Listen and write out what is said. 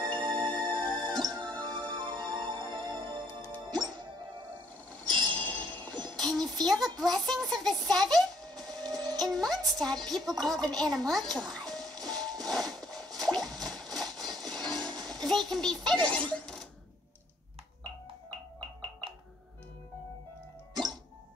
Can you feel the blessings of the Seven? In Mondstadt, people call them Anemoculi. They can be fitted in.